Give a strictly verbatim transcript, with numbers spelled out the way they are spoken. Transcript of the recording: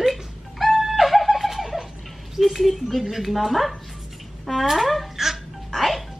You sleep good with mama? Huh? Ay!